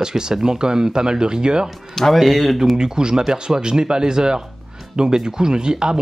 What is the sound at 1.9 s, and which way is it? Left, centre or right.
Speech, centre.